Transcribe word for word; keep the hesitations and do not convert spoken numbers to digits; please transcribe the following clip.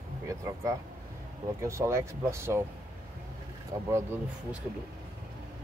Eu ia trocar. Coloquei o Solex Brasol, carburador do Fusca do.